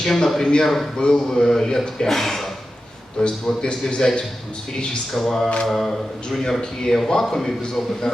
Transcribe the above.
Чем, например, был лет 5 назад. То есть вот если взять там сферического junior QA в вакууме без опыта.